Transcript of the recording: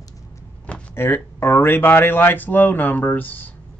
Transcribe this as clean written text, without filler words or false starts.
Everybody likes low numbers.